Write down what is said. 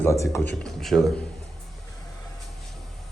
Короче, підключили.